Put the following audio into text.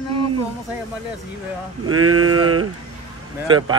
No, pues vamos a llamarle así, ¿verdad? Se